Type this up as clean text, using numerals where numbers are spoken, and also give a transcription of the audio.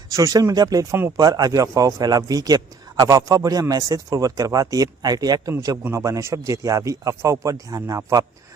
Social media platform ઉપર આવી અફવાઓ ફેલાવવી કે આવા અફવાભર્યા મેસેજ ફોરવર્ડ કરવાથી IT act મુજબ ગુનો બને છે, જેથી આવી અફવા ઉપર ધ્યાન ન આપવા.